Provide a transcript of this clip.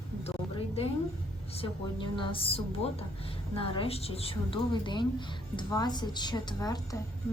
Добрий день! Сьогодні у нас субота, нарешті чудовий день, 24.